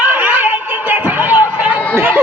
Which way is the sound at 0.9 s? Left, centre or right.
Right.